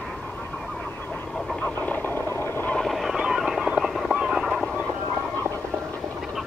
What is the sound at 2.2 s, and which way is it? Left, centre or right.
Vehicle, left.